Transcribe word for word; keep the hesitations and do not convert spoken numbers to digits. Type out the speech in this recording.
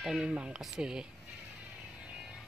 Taniman kasi.